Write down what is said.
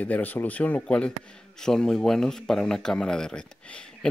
De resolución, lo cual son muy buenos para una cámara de red.